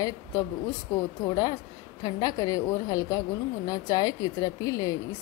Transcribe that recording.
तब उसको थोड़ा ठंडा करें और हल्का गुनगुना चाय की तरह पी ले।